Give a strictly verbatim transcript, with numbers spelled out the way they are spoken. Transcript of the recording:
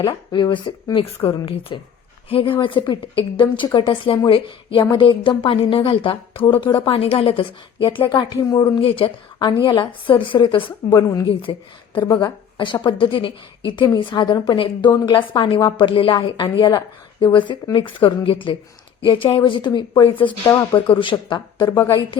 याला व्यवस्थित मिक्स करून घ्यायचे. हे गव्हाचं पीठ एकदम चिकट असल्यामुळे यामध्ये एकदम पाणी न घालता थोडं थोडं पाणी घालतच यातल्या गाठी मोडून घ्यायच्यात आणि याला सरसरीत असं बनवून घ्यायचे. तर बघा, अशा पद्धतीने इथे मी साधारणपणे दोन ग्लास पाणी वापरलेलं आहे आणि याला व्यवस्थित मिक्स करून घेतले. याच्याऐवजी तुम्ही पळीचा सुद्धा वापर करू शकता. तर बघा, इथे.